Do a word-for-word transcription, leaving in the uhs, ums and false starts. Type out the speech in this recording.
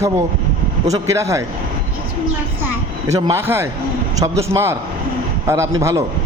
খাবো। ওসব কেরা খায়? এসব মা খায়। সব দোষ মার, আর আপনি ভালো।